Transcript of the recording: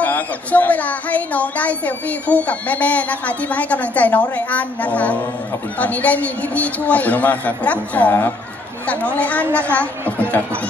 ช่วงเวลาให้น้องได้เซลฟี่คู่กับแม่ๆนะคะ ที่มาให้กำลังใจน้องไรอันนะคะ ขอบคุณครับ ตอนนี้ได้มีพี่ๆช่วย ขอบคุณมากๆครับขอบคุณครับ จากน้องไรอันนะคะ ขอบคุณครับขอบคุณ